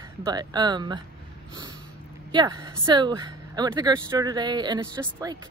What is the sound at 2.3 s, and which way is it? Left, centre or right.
Speech, centre.